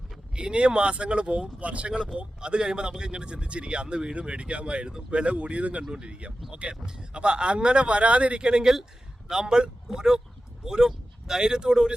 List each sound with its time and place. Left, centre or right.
0.3 s speech: right